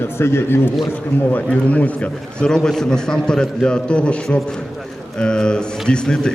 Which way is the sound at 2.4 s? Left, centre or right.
Centre.